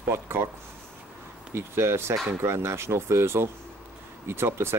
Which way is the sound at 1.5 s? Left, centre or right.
Right.